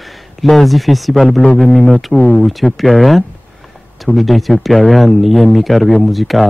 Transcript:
ለዚህ ፌስቲቫል ብለው በሚመጡ ኢትዮጵያውያን፣ ትውልደ ኢትዮጵያውያን የሚቀርብ የሙዚቃ